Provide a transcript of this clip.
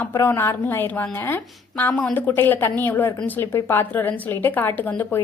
அப்புறம் நார்மல் ஆயிடுவாங்க. மாமா வந்து குட்டையில் தண்ணி எவ்வளோ இருக்குன்னு சொல்லி போய் பார்த்துட்டு வரேன்னு சொல்லிட்டு காட்டுக்கு வந்து போயிட்டு.